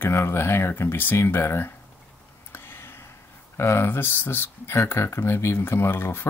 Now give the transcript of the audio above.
Out of the hangar can be seen better. This aircraft could maybe even come out a little further.